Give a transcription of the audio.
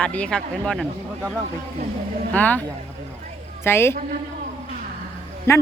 ดีครับเป็นบ่นั่น นี่เขากำลังไปกิน ฮะ เตียงครับพี่น้อง ใส่ นั่น